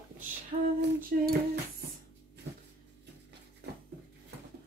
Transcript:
Challenges.